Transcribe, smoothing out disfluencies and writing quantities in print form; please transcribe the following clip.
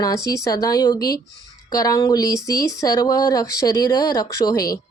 सदायोगी करांगुलीसी सर्व शरीर रक्षो हे.